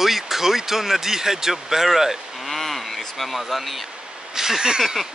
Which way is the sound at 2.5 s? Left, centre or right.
Centre.